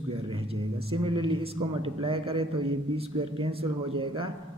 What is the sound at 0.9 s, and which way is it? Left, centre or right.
A man's voice, centre.